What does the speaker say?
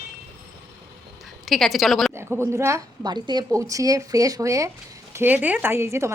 ঠিক আছে, চলো বলো। দেখো বন্ধুরা, বাড়িতে পৌঁছিয়ে ফ্রেশ হয়ে খেয়ে দিয়ে তাই এই যে তোমার।